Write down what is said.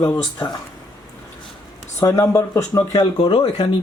ব্যবস্থা। 6 নম্বর প্রশ্ন খেয়াল করো, এখানে।